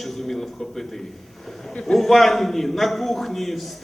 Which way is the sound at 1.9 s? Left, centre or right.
Centre.